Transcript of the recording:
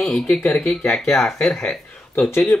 एक एक करके क्या क्या आखिर है। तो चलिए।